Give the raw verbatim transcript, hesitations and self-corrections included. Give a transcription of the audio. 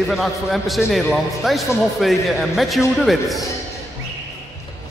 En acht voor N P C Nederland, Thijs van Hofwegen en Matthew de Wit.